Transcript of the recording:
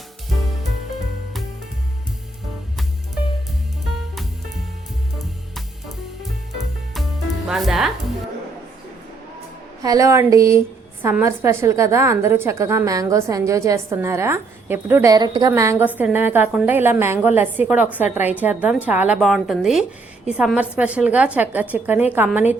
బాగుందా? హలో అండి, summer special కదా, అందరూ చక్కగా మ్యాంగోస్ ఎంజాయ్ చేస్తున్నారా? ఎప్పుడు డైరెక్ట్గా మ్యాంగోస్ తినడమే కాకుండా ఇలా మ్యాంగో లస్సీ కూడా ఒకసారి ట్రై చేద్దాం, చాలా బాగుంటుంది. ఈ సమ్మర్ స్పెషల్గా చిక్కని కమ్మని.